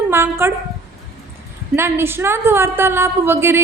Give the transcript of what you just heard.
માંકડ ના નિષ્ણાત વાર્તાલાપ વગેરે.